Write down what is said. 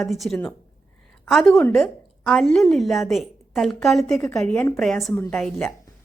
സാധിച്ചിരുന്നു. അതുകൊണ്ട് അല്ലലില്ലാതെ തൽക്കാലത്തേക്ക് കഴിയാൻ പ്രയാസമുണ്ടായില്ല.